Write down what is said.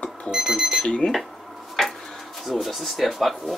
Gepopelt kriegen. So, das ist der Backofen.